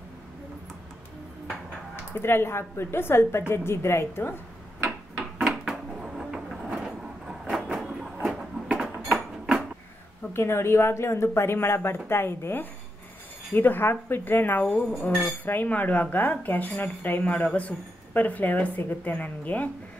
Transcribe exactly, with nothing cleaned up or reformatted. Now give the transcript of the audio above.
ಇದರಲ್ಲಿ ಹಾಕ್ಬಿಟ್ಟು ಸ್ವಲ್ಪ ಜಜ್ಜಿದ್ರಾಯಿತು. ಓಕೆ ನೋಡಿ, ಇವಾಗಲೇ ಒಂದು ಪರಿಮಳ ಬರ್ತಾ ಇದೆ. ಇದು ಹಾಕಿಬಿಟ್ರೆ ನಾವು ಫ್ರೈ ಮಾಡುವಾಗ, cashew nut fry ಮಾಡುವಾಗ ಸೂಪರ್ ಫ್ಲೇವರ್ ಸಿಗುತ್ತೆ ನಮಗೆ.